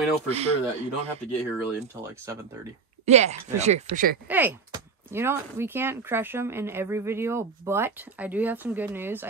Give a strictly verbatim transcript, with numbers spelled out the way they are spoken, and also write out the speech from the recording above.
We know for sure that you don't have to get here really until like seven thirty. Yeah. Yeah, for sure, for sure. Hey, you know what? We can't crush them in every video, but I do have some good news.